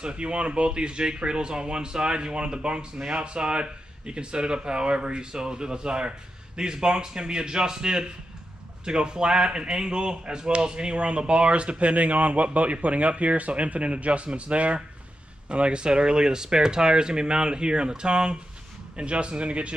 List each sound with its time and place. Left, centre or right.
0.0 s speech: right